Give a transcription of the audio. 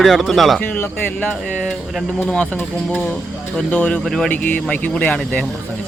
നടത്തുന്ന ആളാ. ജംഗ്ഷനുകളിലൊക്കെ എല്ലാ 2-3 മാസങ്ങൾക്ക് മുമ്പ് എന്തോ ഒരു പരിപാടിക്ക് മൈക്കിൽ കൂടെയാണ് ഇദ്ദേഹം പ്രസംഗിച്ചത്.